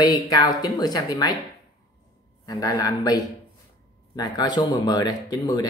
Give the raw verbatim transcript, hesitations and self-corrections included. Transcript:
Bi cao chín mươi xăng ti mét. Đây là anh Bi. Đây có số mười mười đây, chín mươi đây.